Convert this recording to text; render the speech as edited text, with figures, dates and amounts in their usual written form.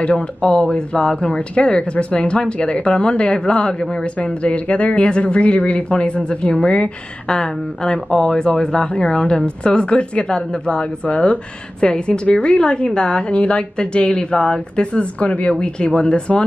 I don't always vlog when we're together because we're spending time together. But on Monday I vlogged and we were spending the day together. He has a really, really funny sense of humor, and I'm always, always laughing around him. So it was good to get that in the vlog as well. So yeah, you seem to be really liking that, and you like the daily vlog. This is going to be a weekly one, this one.